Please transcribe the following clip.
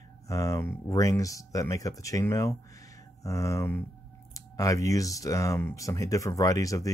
rings that make up the chainmail. I've used some different varieties of